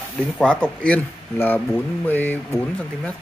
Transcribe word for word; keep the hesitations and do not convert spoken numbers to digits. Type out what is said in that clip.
Đến khóa cọc yên là bốn mươi bốn xăng ti mét.